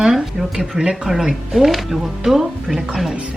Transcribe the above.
이렇게 블랙 컬러 있고 이것도 블랙 컬러 있어요.